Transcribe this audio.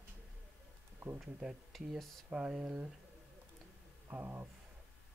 Go to the TS file of.